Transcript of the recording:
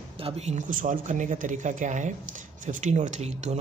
अब इनको सॉल्व करने का तरीका क्या है, 15 और 3 दोनों।